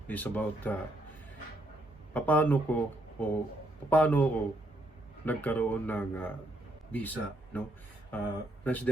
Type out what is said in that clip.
Is about paano ko nagkaroon ng visa, no? Resident.